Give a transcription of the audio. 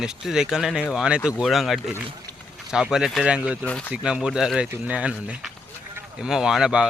Next దగ్గరనే వాన అయితే ఘోరంగా కట్టేది. చేపలు ఎట్టడానికి పోతున్నాం. సిగ్నల్ 3 దగ్గర అయితే ఉన్నాయని ఉండే ఏమో వాన బాగా.